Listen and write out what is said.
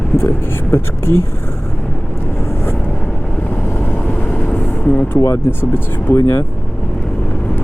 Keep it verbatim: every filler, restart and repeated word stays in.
Tu jakieś beczki. No tu ładnie sobie coś płynie.